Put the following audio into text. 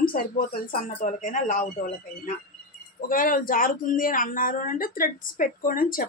సరిపోతుంది సన్నటోళ్ళకైనా లావుటోళ్ళకైనా. ఒకవేళ వాళ్ళు జారుతుంది అని అన్నారు అని అంటే థ్రెడ్స్ పెట్టుకోండి అని.